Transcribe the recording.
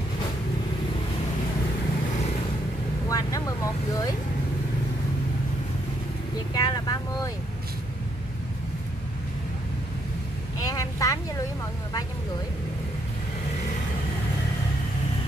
Hoành nó 11,5. Chiều cao là 30. E28 giao lưu với mọi người 350.